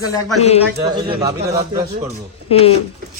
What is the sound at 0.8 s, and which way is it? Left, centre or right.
Speech, centre.